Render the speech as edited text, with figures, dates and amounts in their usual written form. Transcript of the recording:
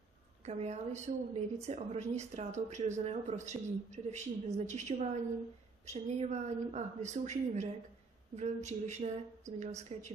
Gaviáli jsou nejvíce ohroženi ztrátou přirozeného prostředí, především znečišťováním, přeměňováním a vysoušením řek vlivem přílišné zemědělské činnosti.